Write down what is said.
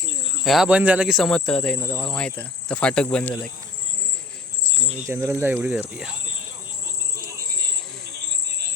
ह्या बंद झाला की समजतं आता ना, तुम्हाला माहीत आहे. तर फाटक बंद झाला की जनरलला एवढी गर्दी आहे.